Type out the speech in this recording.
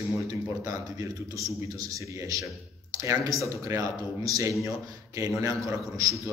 È molto importante dire tutto subito se si riesce. È anche stato creato un segno che non è ancora conosciuto.